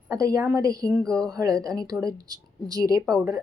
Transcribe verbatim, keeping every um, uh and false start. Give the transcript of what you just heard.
आता यामध्ये हिंग, हळद आणि थोडं जिरे पावडर.